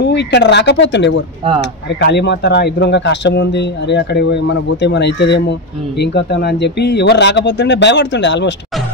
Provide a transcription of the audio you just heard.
ఇక్కడ రాకపోతుండే ఎవరు. అరే కాళీమాతరా ఎదురుగా కష్టం ఉంది, అరే అక్కడ మన పోతే మన అవుతుందేమో ఏం కథ అని చెప్పి ఎవరు రాకపోతుండే, భయపడుతుండే ఆల్మోస్ట్.